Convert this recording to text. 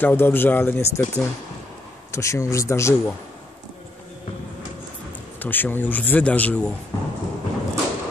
Dobrze, ale niestety to się już zdarzyło. To się już wydarzyło.